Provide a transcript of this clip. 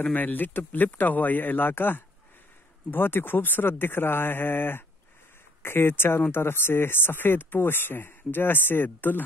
में लिपटा हुआ ये इलाका बहुत ही खूबसूरत दिख रहा है। खेत चारों तरफ से सफ़ेद पोश हैं, जैसे दुल्हन।